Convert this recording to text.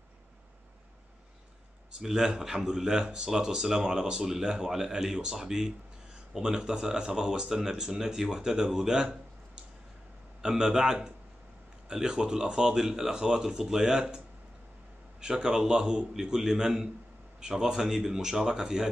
بسم الله والحمد لله والصلاة والسلام على رسول الله وعلى آله وصحبه ومن اقتفى أثره واستنى بسنته واهتدى بهداه. أما بعد، الإخوة الأفاضل، الأخوات الفضليات، شكر الله لكل من شرفني بالمشاركة في هذه.